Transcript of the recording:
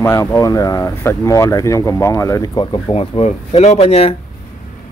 ម៉ែបងប្អូនសាច់មាន់ដែលខ្ញុំកំងឥឡូវនេះគាត់កំពុងតែធ្វើ Hello បញ្ញា។